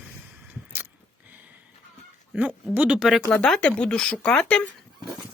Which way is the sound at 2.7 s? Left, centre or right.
Centre.